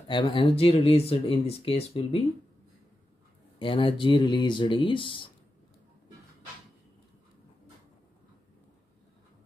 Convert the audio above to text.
Energy released in this case will be, energy released is